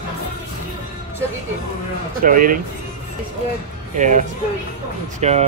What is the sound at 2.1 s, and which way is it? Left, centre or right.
Speech, right.